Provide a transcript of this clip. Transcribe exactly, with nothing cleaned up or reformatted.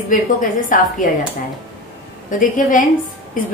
इस ब्रेड को कैसे साफ किया जाता है। तो देखिए फ्रेंड्स, इस